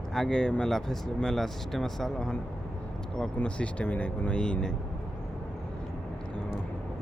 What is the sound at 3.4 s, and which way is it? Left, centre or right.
Speech, centre.